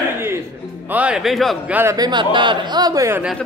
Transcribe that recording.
Vinícius. Olha, bem jogada, bem matada. Ó, Goiânia, essa.